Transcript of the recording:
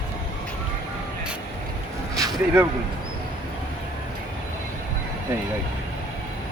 এটা এইভাবে করে। এই রাইট।